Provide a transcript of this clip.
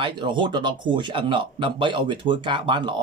រហូតទៅដល់ខួរឆ្អឹងនោះ ដើម្បីឲ្យវាធ្វើការបានល្អ។